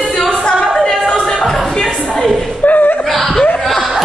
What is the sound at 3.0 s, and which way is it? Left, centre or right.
Laughter, centre.